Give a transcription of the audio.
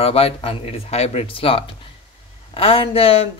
and it is hybrid slot. And